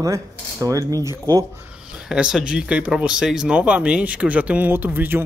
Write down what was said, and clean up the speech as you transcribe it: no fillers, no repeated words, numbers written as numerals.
Né? Então ele me indicou essa dica aí pra vocês novamente, que eu já tenho um outro vídeo.